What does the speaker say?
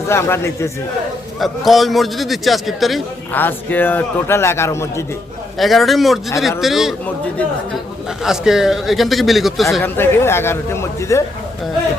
আমরা নিতেছি। কয় মসজিদে দিচ্ছে আজকে ইফতারি? আজকে টোটাল 11 মসজিদে। 11টি মসজিদের ইফতারি মসজিদে দিচ্ছে। আজকে এখান থেকে বিলি করতেছে। এখান থেকে 11টি মসজিদে।